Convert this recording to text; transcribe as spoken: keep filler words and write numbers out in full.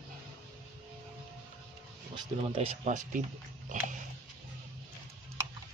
Tapos doon naman tayo sa positive.